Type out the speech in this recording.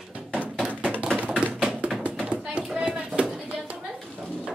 Thank you very much to the gentleman.